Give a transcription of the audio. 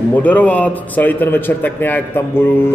Moderovat celý ten večer tak nějak tam budu.